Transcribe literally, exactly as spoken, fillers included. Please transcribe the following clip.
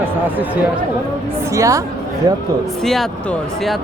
ছিয়া ছিয়াত্তর। ছিয়াত্তর। ছিয়াত্তর।